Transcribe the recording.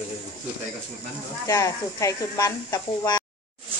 สูตรใดก็สูตรมันเนาะ จ้า สูตรไผสูตรมัน ตาปูว่า